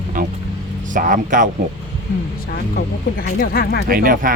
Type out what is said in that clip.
เอา396 396เพิ่นก็ให้แนวทางมา ให้แนวทาง